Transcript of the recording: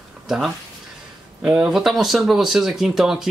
Tá? Vou estar mostrando para vocês aqui então aqui.